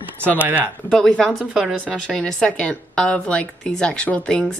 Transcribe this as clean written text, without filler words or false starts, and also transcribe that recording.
Something like that. But we found some photos, and I'll show you in a second, of like these actual things.